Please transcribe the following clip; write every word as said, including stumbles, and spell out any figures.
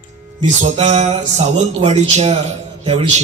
मी स्वतः सावंतवाडीच्या त्यावेळी.